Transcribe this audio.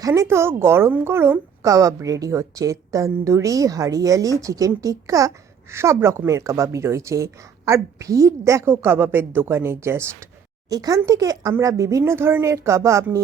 এখানে তো গরম গরম কাবাব রেডি হচ্ছে। তন্দুরি, হারিয়ালি, চিকেন টিক্কা, সব রকমের কাবাবই রয়েছে। আর ভিড় দেখো কাবাবের দোকানে জাস্ট। এখান থেকে আমরা বিভিন্ন ধরনের কাবাব নিয়ে।